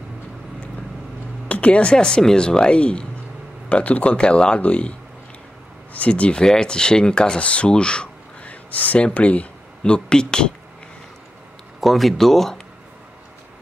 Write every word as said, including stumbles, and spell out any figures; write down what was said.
Que criança é assim mesmo, vai para tudo quanto é lado e se diverte, chega em casa sujo, sempre no pique. Convidou.